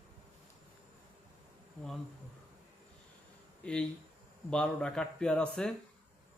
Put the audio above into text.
1 4। এই 12টা কাঠ পেয়ার আছে।